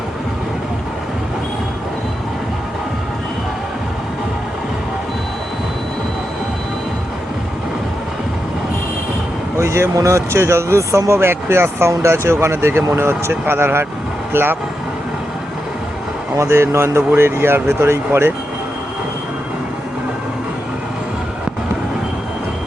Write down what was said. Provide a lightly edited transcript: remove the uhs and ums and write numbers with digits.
ওই যে মনে হচ্ছে যতদূর সম্ভব এক পেয়ার সাউন্ড আছে ওখানে, দেখে মনে হচ্ছে কাদারহাট ক্লাব, আমাদের নরেন্দ্রপুর এরিয়ার ভেতরেই পড়ে।